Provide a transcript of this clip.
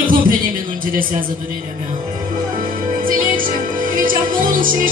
Cum pe nimeni nu interesează durerea mea? Înțelege, nici alcoolul și nici